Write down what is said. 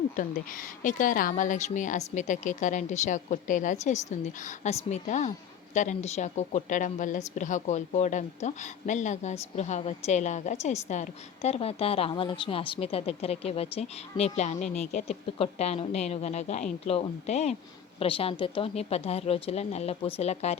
ఉంటుంది. ఇక Ramalakshmi అస్మితకి current shock కొట్టేలా చేస్తుంది. అస్మిత కరెంటు షాకు కొట్టడం వల్ల స్పృహ కోల్పోవడంతో మెల్లగా స్పృహ వచ్చేలాగా చేస్తారు. తర్వాత రామలక్ష్మి అస్మిత దగ్గరికి వచ్చి, నీ ప్లాన్ని నీకే తిప్పి కొట్టాను. నేను గనక ఇంట్లో ఉంటే ప్రశాంత్తో నీ 16 రోజుల నల్ల పూసల కార్య.